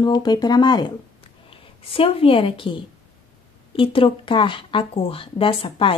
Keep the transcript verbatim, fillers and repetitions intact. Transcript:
No wallpaper amarelo. Se eu vier aqui e trocar a cor dessa página,